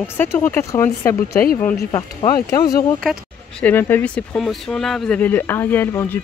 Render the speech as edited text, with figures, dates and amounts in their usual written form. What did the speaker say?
Donc 7,90 € la bouteille, vendue par 3 et 15,4 €. Je n'avais même pas vu ces promotions là. Vous avez le Ariel vendu